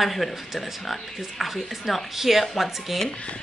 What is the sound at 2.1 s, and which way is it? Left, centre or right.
Speech, centre.